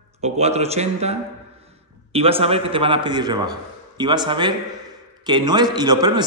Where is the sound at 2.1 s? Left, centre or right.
Centre.